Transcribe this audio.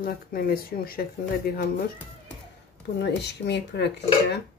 Kulak memesi yumuşaklığında bir hamur. Bunu eşkimeye bırakacağım.